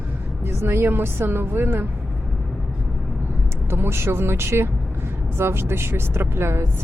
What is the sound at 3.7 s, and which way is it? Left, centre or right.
Speech, right.